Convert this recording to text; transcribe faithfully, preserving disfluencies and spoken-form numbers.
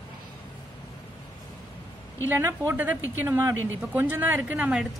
இல்லைன்னா போட்டதை பிக்கணுமா அப்படின்ட்டு. இப்போ கொஞ்சம் தான் இருக்குது, நம்ம எடுத்து.